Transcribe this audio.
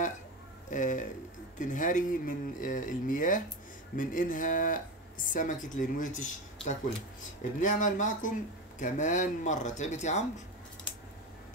تنهري من المياه من انها سمكة النويتش تاكلها. بنعمل معكم كمان مرة. تعبت يا عمرو؟